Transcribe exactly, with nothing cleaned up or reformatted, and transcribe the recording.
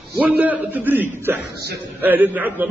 ولا التدريج تاعها؟ آه لأن عندنا.